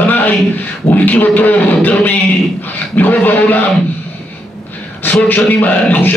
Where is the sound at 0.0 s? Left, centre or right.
Left.